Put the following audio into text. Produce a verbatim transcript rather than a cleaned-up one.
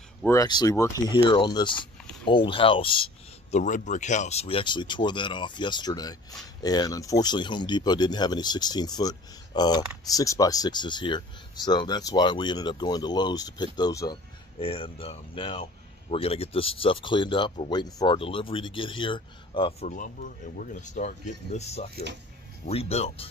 We're actually working here on this old house, the red brick house. We actually tore that off yesterday, and unfortunately Home Depot didn't have any sixteen foot uh, six by sixes here, so that's why we ended up going to Lowe's to pick those up. And um, now we're gonna get this stuff cleaned up. We're waiting for our delivery to get here uh, for lumber, and we're gonna start getting this sucker rebuilt.